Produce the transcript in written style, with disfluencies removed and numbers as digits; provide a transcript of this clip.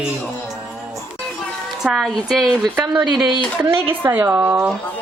자, 이제 물감놀이를 끝내겠어요.